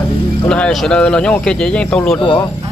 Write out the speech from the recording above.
Tôi là hai sửa là nhau kia chỉ những tàu lụa đùa.